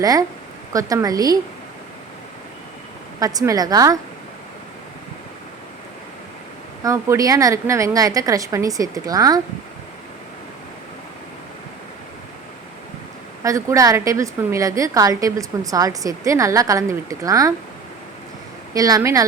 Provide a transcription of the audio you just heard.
கொத்தமல்லி, பச்சை மிளகாய், நம்ம பொடியாக நறுக்குன வெங்காயத்தை க்ரஷ் பண்ணி சேர்த்துக்கலாம். அது கூட அரை டேபிள் ஸ்பூன் மிளகு, கால் table spoon salt சேர்த்து நல்லா கலந்து விட்டுக்கலாம். எல்லாமே நல்லா.